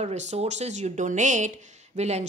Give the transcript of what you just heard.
Resources you donate will